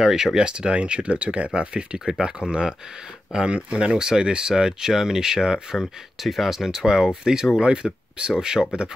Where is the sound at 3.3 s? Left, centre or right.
Right.